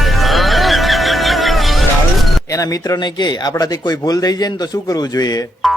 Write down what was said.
કાળુ એના મિત્રને કે આપણાથી કોઈ ભૂલ થઈ જાય ને તો શું કરવું જોઈએ?